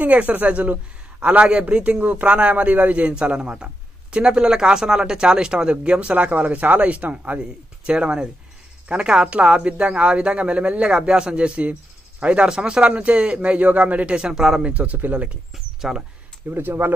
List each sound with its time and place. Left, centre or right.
0.0 s speech: right
1.2 s speech: right
2.9 s speech: right
6.1 s speech: right
11.1 s speech: centre
11.3 s speech: right
14.1 s speech: centre
14.6 s speech: right
15.0 s speech: right
15.5 s speech: centre
16.5 s speech: right